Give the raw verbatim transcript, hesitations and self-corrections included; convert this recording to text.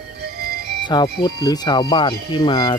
ชาวพุทธหรือชาวบ้านที่มา